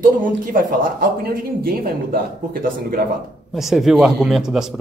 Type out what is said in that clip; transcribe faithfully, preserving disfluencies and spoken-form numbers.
Todo mundo que vai falar, a opinião de ninguém vai mudar porque está sendo gravado. Mas você viu o argumento das